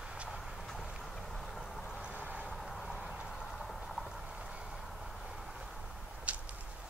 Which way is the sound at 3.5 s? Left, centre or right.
Centre.